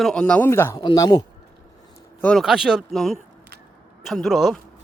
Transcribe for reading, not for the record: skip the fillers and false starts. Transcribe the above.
이거는 온나무입니다. 온나무. 이거는 가시 없는 참두릅.